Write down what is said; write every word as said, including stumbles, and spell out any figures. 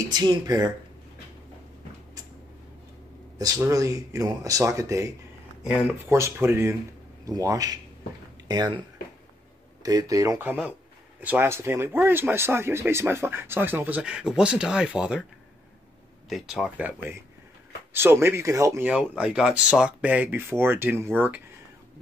eighteen pair. That's literally, you know, a sock a day. And of course, put it in the wash, and they, they don't come out. And so I asked the family, where is my sock? He was basically my socks. And all of a sudden, it wasn't I, Father. They talk that way. So maybe you can help me out. I got sock bag before. It didn't work.